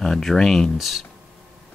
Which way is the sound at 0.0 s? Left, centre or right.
Centre.